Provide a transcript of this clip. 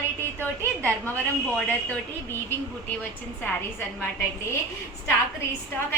Quality తోటి Dharmavaram border తోటి weaving బూటీ వచ్చిన శారీస్ అనమాట అండి. Stock restock.